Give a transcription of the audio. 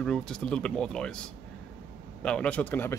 Remove just a little bit more of the noise. Now, I'm not sure it's going to have a